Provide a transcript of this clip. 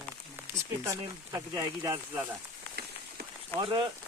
इसके तने तक जाएगी ज्यादा से ज्यादा। और।